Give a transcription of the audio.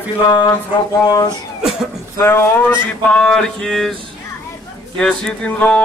Φιλάνθρωπος, Θεός υπάρχεις, και εσύ την